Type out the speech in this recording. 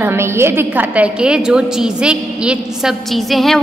हमें ये दिखाता है कि जो चीज़ें, ये सब चीज़ें हैं।